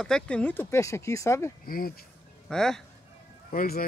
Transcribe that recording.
Até que tem muito peixe aqui, sabe? Muito. É? Olha.